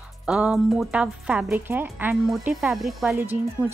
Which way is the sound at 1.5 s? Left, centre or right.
Right.